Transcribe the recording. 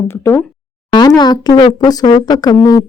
ಬಿಟ್ಟು ನಾನು ಹಾಕಿದ ಉಪ್ಪು ಸ್ವಲ್ಪ ಕಮ್ಮಿ.